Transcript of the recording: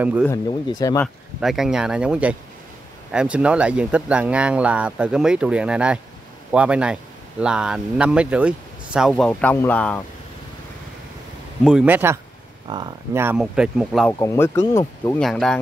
Em gửi hình cho quý anh chị xem ha. Đây căn nhà này nha quý anh chị. Em xin nói lại diện tích là ngang là từ cái mí trụ điện này đây qua bên này là 5,5 m, sâu vào trong là 10 m ha. Nhà một trệt một lầu còn mới cứng luôn, chủ nhà đang.